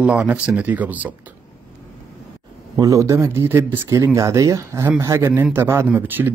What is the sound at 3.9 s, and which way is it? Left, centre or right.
Speech, right.